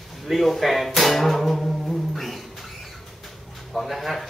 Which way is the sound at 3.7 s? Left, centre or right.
Centre.